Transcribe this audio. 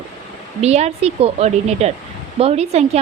BRC coordinator બહોળી સંખ્યામાં.